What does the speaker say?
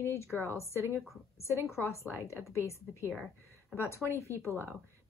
Teenage girl sitting cross-legged at the base of the pier, about 20 feet below.